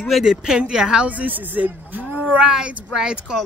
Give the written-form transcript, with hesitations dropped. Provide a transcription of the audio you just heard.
The way they paint their houses is a bright, bright color.